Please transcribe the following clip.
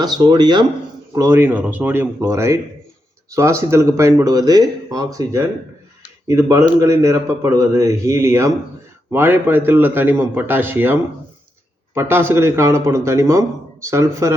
Sodium chlorine வரும், sodium chloride. சுவாசித்தலுக்கு பயன்படுவது oxygen. இது பலூன்களில் நிரப்பப்படுவது ஹீலியம். வாழைப்பழத்தில் உள்ள தனிமம் பொட்டாசியம். பட்டாசுகளில் காணப்படும் தனிமம் சல்ஃபர்.